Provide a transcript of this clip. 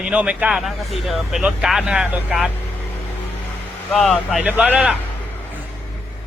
ฮีโน่เมกานะก็สีเดิมเป็นรถการ์ดนะฮะรถการ์ด ก็ใส่เรียบร้อยแล้วล่ะ